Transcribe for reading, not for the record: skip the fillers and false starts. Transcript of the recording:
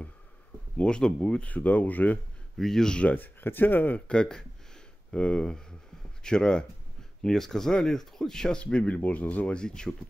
Можно будет сюда уже въезжать. Хотя, как вчера мне сказали, хоть сейчас мебель можно завозить, что тут.